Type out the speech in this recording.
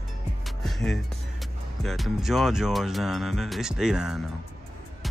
Got them Jar Jars down there. They stay down there.